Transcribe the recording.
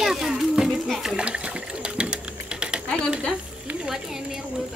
Let me put for you. Are you going to dance?